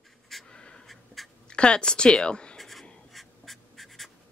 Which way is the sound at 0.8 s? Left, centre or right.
Centre.